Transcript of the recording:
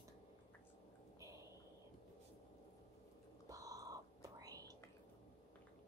A paw brain.